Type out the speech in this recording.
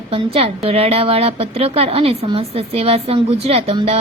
પંચાલ, ચોરાડાવાળા પત્રકાર અને સમસ્ત સેવા સંઘ ગુજરાત, અમદાવાદ.